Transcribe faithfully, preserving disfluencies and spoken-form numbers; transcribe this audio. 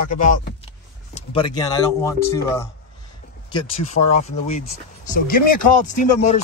About. But again, I don't want to uh, get too far off in the weeds. So give me a call at Steamboat Motors.